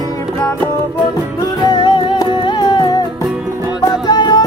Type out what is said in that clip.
প্রাণ বন্ধুরে বাজায়।